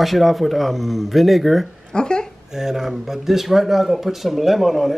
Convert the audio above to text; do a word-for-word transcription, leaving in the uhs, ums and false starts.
Wash it off with um vinegar. Okay. And um, but this right now I'm gonna put some lemon on it.